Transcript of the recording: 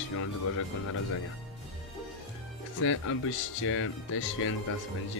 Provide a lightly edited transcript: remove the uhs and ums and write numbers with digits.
Świąt Bożego Narodzenia. Chcę, abyście te święta spędzili.